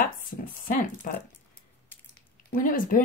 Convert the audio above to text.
That's some scent, but when it was burning.